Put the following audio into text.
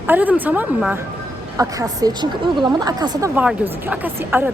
Aradım, tamam mı? Akasya'yı. Çünkü uygulamada Akasya'da var gözüküyor. Akasya'yı aradım.